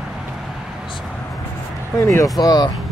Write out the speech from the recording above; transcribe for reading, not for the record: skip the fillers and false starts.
Plenty of